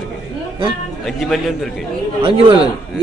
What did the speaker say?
5 மணிலேருந்து இருக்கு. 5 மணி.